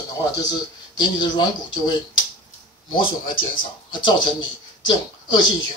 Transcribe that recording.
的话，就是等于你的软骨就会磨损而减少，而造成你这种恶性循。